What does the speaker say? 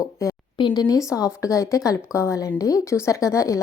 పిండిని సాఫ్ట్గా అయితే కలుపుకోవాలండి. చూసారు కదా, ఇలా.